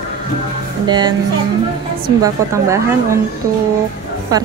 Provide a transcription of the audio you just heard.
Dan sembako tambahan untuk.